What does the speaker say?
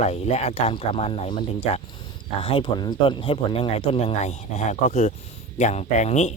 ร่และอาการประมาณไหนมันถึงจะ ให้ผลต้นให้ผลยังไงต้นยังไงนะฮะก็คืออย่างแปลงนี้